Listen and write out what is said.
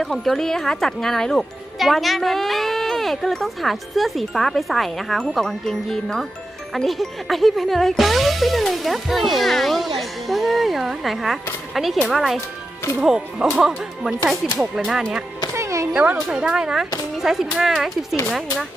ของเกลลี่นะคะ จัดงานอะไรลูก จัดงาน วันแม่ ก็เลยต้องหาเสื้อสีฟ้าไปใส่นะคะคู่กับกางเกงยีนเนาะอันนี้เป็นอะไรคะเป็นอะไรคะโอ้โห ใหญ่เกิน ได้เหรอไหนคะ อันนี้เขียนว่าอะไร 16โอ้โหเหมือนไซส์16 เลยหน้าเนี้ย ใช่ไง แต่ว่าหนูใส่ได้นะ มีไซส์15ไหม14ไหมมีปะ